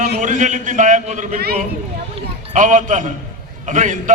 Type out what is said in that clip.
ಊರಿನಲ್ಲಿ ನಾ ಯಾಕೆ ಓದಿರ್ಬೇಕು ಅವತ್ತಾನ. ಅಂದ್ರೆ ಇಂಥ.